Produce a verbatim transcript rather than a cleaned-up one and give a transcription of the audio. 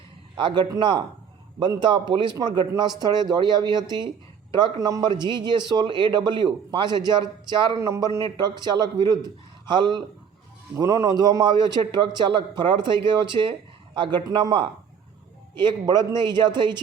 આ ઘટના બનતા પોલીસ પણ ઘટના સ્થળે દોડી આવી હતી. Truck number G જે સોળ એ ડબલ્યુ પાંચ હજાર ચાર નંબરની ટ્રક ચાલક વિરુદ્ધ હાલ ગુનો નોંધવામાં આવ્યો છે. ટ્રક ચાલક ફરાર થઈ ગયો છે. આ ઘટનામાં એક બળદને ઈજા થઈ છે.